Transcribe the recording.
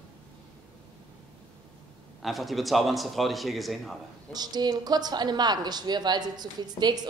Einfach die bezauberndste Frau, die ich je gesehen habe. Stehen kurz vor einem Magengeschwür, weil sie zu viel Steaks.